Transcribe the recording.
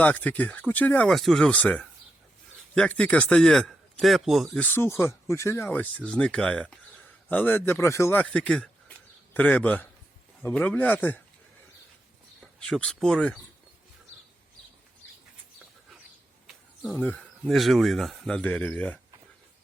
Профілактики. Кучерявость уже все. Як тільки стає тепло і сухо, кучерявость зникає. Але для профілактики треба обробляти, щоб спори, ну, не жили на дереві, а.